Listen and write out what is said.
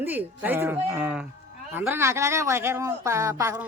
రైతులు అందరూ నాకులాగా ఎకరం పాకరం.